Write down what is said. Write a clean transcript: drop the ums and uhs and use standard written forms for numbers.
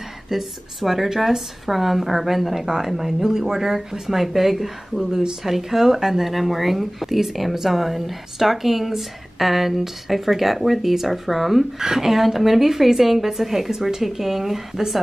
This sweater dress from Urban that I got in my Nuuly order with my big Lulu's teddy coat, and then I'm wearing these Amazon stockings, and I forget where these are from. And I'm gonna be freezing, but it's okay because we're taking the